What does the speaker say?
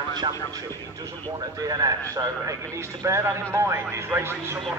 Championship. He doesn't want a DNF, so he needs to bear that in mind. He's racing someone.